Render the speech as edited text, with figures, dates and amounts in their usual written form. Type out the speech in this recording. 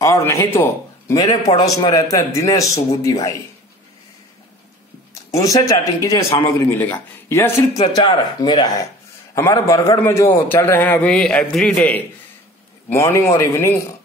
और नहीं तो मेरे पड़ोस में रहते हैं दिनेश सुबुद्धि भाई, उनसे चैटिंग कीजिए, सामग्री मिलेगा। यह सिर्फ प्रचार मेरा है। हमारे बरगढ़ में जो चल रहे हैं अभी every day morning और इवनिंग।